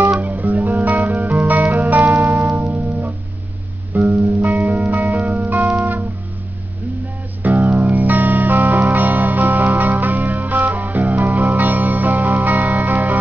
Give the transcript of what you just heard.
(no speech)